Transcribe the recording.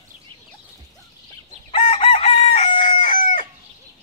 (no speech)